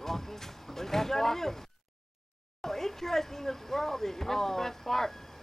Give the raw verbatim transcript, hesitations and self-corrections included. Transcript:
Walking. What is he gonna do? How interesting this world is. You missed the best part.